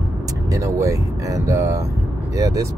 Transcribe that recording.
in a way. And yeah, this